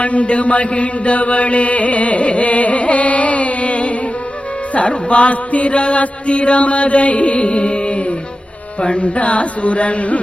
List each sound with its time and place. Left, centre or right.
0.0 s mantra: left
4.7 s music: left